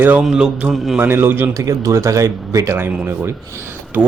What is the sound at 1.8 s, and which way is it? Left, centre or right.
Speech, right.